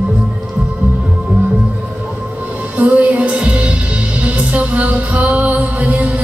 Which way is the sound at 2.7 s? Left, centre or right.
Right.